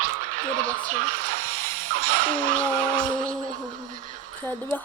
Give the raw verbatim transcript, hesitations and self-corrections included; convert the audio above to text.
Geri basalım. Oo, kendime.